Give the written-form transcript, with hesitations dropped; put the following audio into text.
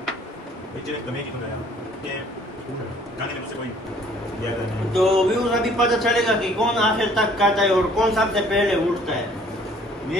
भाई चैलेंज तो मैं जीतूंगा यार, ये खाने में मुझसे कोई तो व्यूअर्स अभी पता चलेगा कि कौन आखिर तक खाता है और कौन सबसे पहले उठता है।